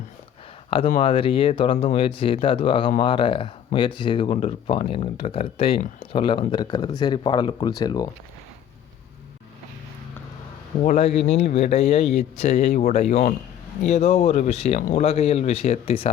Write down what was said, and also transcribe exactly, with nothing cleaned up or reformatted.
அது மாதிரியே தொடர்ந்து முயற்சி செய்து அதுவாக மாற முயற்சி செய்து கொண்டிருப்பான் என்கின்ற கருத்தை சொல்ல வந்திருக்கிறது. சரி, பாடலுக்குள் செல்வோம். உலகினில் விடய இச்சையை உடையோன், ஏதோ ஒரு விஷயம், உலகியல் விஷயத்தை.